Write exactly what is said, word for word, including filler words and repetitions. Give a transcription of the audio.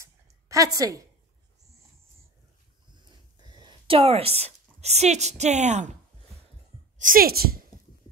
Patsy. Doris, sit down. Sit.